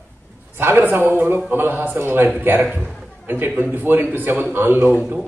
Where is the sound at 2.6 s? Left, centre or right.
Centre.